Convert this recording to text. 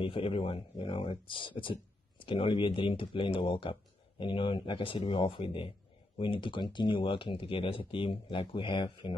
For everyone, it can only be a dream to play in the World Cup. And like I said, we're halfway there. We need to continue working together as a team like we have.